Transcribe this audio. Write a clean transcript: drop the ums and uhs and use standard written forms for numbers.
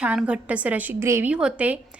छान घट्टसर अशी ग्रेव्ही होते.